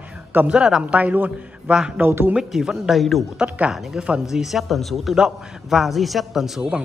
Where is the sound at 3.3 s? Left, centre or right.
Centre.